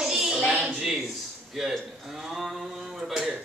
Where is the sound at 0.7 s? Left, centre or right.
Centre.